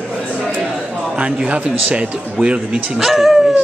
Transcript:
And you haven't said where the meetings take place.